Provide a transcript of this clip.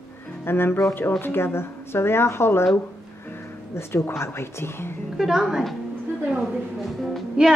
And then brought it all together. So they are hollow. They're still quite weighty. Good, aren't they? It's good they're all different. Yeah.